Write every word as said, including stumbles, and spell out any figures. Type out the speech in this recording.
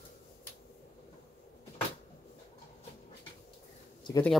It's a good thing I